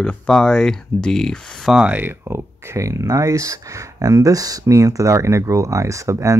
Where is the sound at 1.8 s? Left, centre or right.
Right.